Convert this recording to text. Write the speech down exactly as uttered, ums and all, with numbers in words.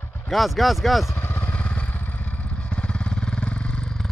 Gaz, gaz, gaz!